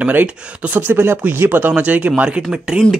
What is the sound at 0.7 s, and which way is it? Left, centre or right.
Speech, right.